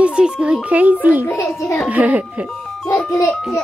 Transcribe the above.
Sister's going crazy. Chocolate.